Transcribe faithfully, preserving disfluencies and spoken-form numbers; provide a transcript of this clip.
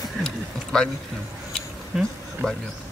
ស្បែកវាឆ្ងាញ់ស្បែកវា។